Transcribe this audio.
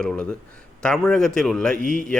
உள்ளது. தமிழகத்தில் உள்ள